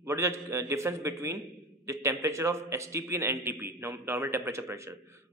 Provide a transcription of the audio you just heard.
What is the difference between the temperature of STP and NTP, normal temperature pressure?